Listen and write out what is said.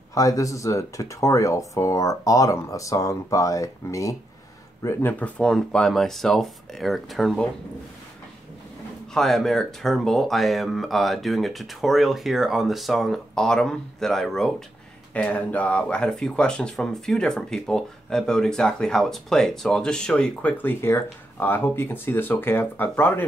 Hi, this is a tutorial for Autumn, a song by me, written and performed by myself, Eric Turnbull. Hi, I'm Eric Turnbull. I am doing a tutorial here on the song Autumn that I wrote, and I had a few questions from a few different people about exactly how it's played. So I'll just show you quickly here. I hope you can see this okay. I've brought it in.